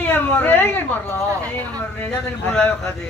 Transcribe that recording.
मरले। यही मरलो। यही मरले जा तनी बोलायो खातिर।